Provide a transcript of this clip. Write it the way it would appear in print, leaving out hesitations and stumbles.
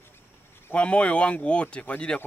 Kwa moyo wangu wote kwa ajili ya.